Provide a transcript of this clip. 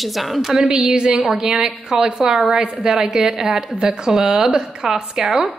His own. I'm gonna be using organic cauliflower rice that I get at the club, Costco.